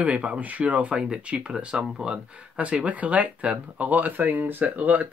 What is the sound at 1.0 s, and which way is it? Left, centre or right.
Speech, centre.